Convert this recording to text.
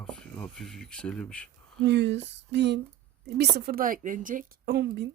Hafif hafif yükseliyor. 100, 1000, bir sıfır daha eklenecek. 10.000.